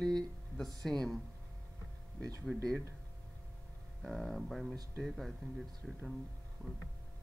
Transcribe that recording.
The same which we did. By mistake I think it's written for.